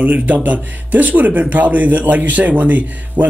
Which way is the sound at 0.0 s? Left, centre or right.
Right.